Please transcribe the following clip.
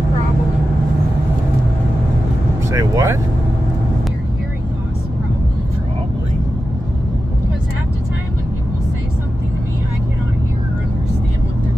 Problem. Say what? Your hearing loss problem. Probably. Because half the time when people say something to me, I cannot hear or understand what they're